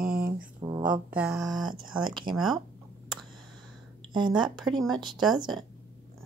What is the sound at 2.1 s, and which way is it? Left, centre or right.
Speech, centre.